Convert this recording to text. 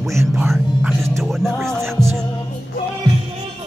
Win part. I'm just doing the reception.